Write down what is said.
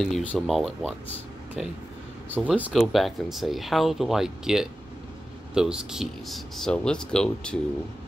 And use them all at once. Okay, so let's go back and say, how do I get those keys? So let's go to